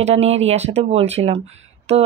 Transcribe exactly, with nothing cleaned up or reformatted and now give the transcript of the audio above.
এটা নিয়ে রিয়ার সাথে বলছিলাম। তো।